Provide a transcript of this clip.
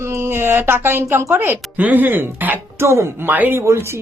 টাকা ইনকাম করে। হুম হুম একদম মায়েরই বলছি।